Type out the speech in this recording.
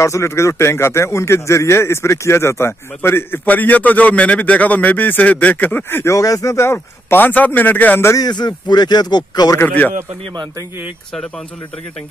400 litre के जो tank आते हैं उनके जरिए स्प्रे किया जाता है। पर ये तो जो मैंने भी देखा तो मैं भी इसे देखकर ये हो गया, इसने तो यार 5-7 मिनट के अंदर ही इस पूरे खेत को कवर कर दिया। अपन ये मानते हैं कि एक 550 लीटर की टंकी।